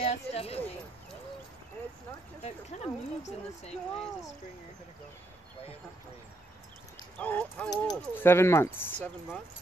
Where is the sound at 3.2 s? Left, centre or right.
Left.